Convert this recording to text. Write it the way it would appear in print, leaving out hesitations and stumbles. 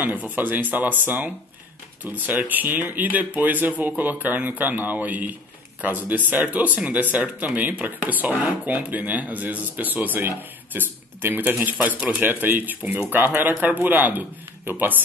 Eu vou fazer a instalação, tudo certinho, e depois eu vou colocar no canal aí, caso dê certo, ou se não der certo também, para que o pessoal não compre, né? Às vezes as pessoas aí, tem muita gente que faz projeto aí, tipo, meu carro era carburado, eu passei.